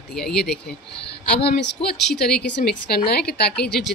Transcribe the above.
दिया। ये देखें, अब हम इसको अच्छी तरीके से मिक्स करना है कि ताकि जो।